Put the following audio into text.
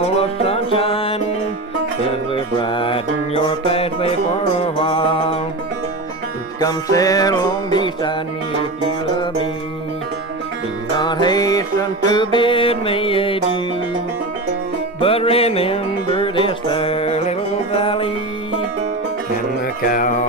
Of sunshine that will brighten your pathway for a while. Come sit along beside me if you love me. Do not hasten to bid me adieu, but remember this fair little valley and the cow.